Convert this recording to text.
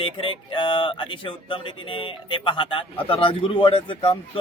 देखरेख अतिशय उत्तम रीतीने ते पाहतात. आता राजगुरुवाड्याचं काम.